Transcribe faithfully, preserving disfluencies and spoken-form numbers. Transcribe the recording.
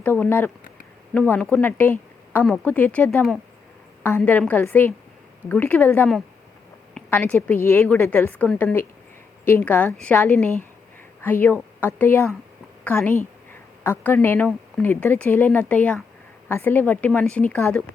ఉన్నారు. నువ్వు అనుకున్నట్టే ఆ మొక్కు తీర్చేద్దాము, అందరం కలిసి గుడికి వెళ్దాము అని చెప్పి ఏ గుడి తెలుసుకుంటుంది. ఇంకా శాలిని, అయ్యో అత్తయ్య, కానీ అక్కడ నేను నిద్ర చేయలేను అత్తయ్య, అసలే వట్టి మనిషిని కాదు.